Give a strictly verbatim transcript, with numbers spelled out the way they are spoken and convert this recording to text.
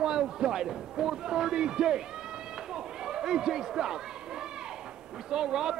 Wildside for thirty days. A J Styles. We saw Rob